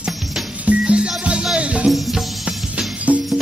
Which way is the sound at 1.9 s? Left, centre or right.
Centre.